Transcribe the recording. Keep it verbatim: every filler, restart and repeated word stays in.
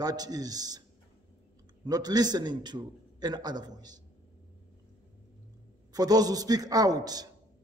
That is not listening to any other voice. For those who speak out.